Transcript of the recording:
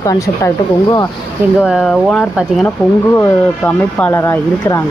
கான்செப்டாகட்டும், கொங்கு எங்கள் ஓனர் பார்த்திங்கன்னா கொங்கு அமைப்பாளராக இருக்கிறாங்க.